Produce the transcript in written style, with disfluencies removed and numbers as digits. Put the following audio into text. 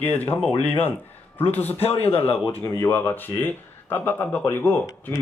이게 지금 한번 올리면 블루투스 페어링 해달라고 지금 이와 같이 깜빡깜빡거리고 지금.